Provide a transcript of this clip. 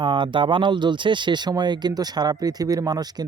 দাবানল জ্বলছে, সে সময়ে কিন্তু সারা পৃথিবীর মানুষ কিন্তু।